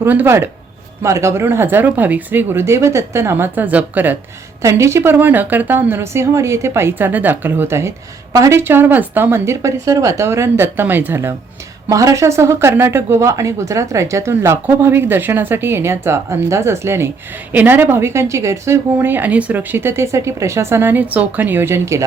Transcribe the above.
कुरुंदवाड मार्गावरून हजारो भाविक श्री गुरुदेव दत्त नामाचा जप करत थंडीची पर्वा न करता नृसिंहवाडी येथे पायी चालत दाखल होत आहेत. पहाटे 4 वाजता मंदिर परिसर वातावरण दत्तमय झालं. महाराष्ट्रासह कर्नाटक, गोवा आणि गुजरात राज्यातून लाखो भाविक दर्शनासाठी येण्याचा अंदाज असल्याने येणाऱ्या भाविकांची गैरसोय होऊ नये आणि सुरक्षिततेसाठी प्रशासनाने चोख नियोजन केलं.